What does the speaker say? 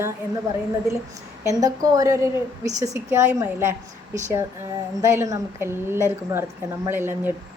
എന്ന് പറയുന്നതിൽ എന്തൊക്കെ ഓരോരോ വിശ്വസിക്കായ്മ അല്ലേ. എന്തായാലും നമുക്ക് എല്ലാവർക്കും പ്രാർത്ഥിക്കാം. നമ്മളെല്ലാം.